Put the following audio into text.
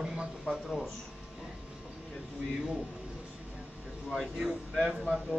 Όνομα του Πατρός και του Υιού και του Αγίου Πνεύματος.